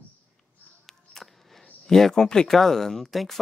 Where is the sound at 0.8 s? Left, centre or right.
Centre.